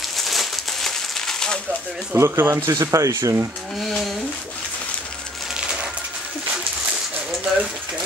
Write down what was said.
Oh God, there is The look of anticipation. Everyone knows what's going